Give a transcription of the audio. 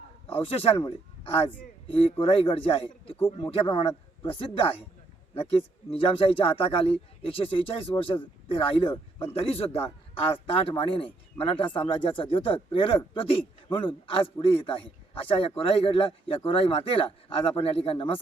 अवशेषांमुळे आज हे कोराईगड जे आहे ते खूप मोठ्या प्रमाणात प्रसिद्ध आहे. नक्कीच निजामशाहीच्या हाताखाली 146 वर्ष ते राहिलं, पण तरीसुद्धा आज ताठ मानेने मराठा साम्राज्याचं द्योतक, प्रेरक, प्रतीक म्हणून आज पुढे येत आहे. अशा या कोराईगडला, या कोराई मातेला आज आपण या ठिकाणी नमस्कार.